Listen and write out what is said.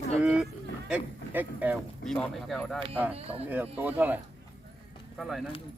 คือ XXL 2XL ได้ครับ 2L ตัวเท่าไหร่ เท่าไหร่นะ